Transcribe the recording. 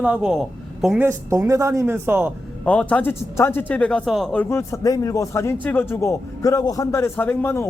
하고 동네 다니면서 잔치집에 가서 얼굴 내밀고 사진 찍어주고 그러고 한 달에 400만 원.